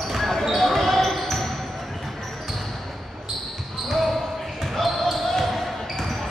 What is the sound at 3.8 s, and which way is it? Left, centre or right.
Basketball bounce, centre.